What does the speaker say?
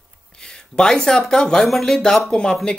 22 है आपका, वायुमंडलीय दाब को मापने।